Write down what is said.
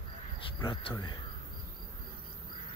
Spratovi.